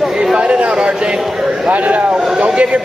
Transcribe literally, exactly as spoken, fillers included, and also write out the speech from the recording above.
Hey, fight it out, R J. Fight it out. Don't give your